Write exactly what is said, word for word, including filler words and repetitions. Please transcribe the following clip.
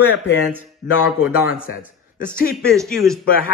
SquarePants Nautical Nonsense. This tape is used but.